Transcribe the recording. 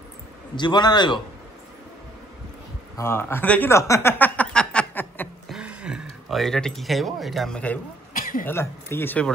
ଯିବ ନା ରହିବ? ହଁ, ଦେଖିଲ, ଏଇଟା ଟିକି ଖାଇବ, ଏଇଟା ଆମେ ଖାଇବୁ। ହେଲା, ଟିକେ ଶୋଇପଡ଼।